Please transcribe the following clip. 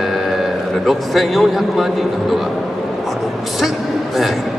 6400万人の人が。あ、6000。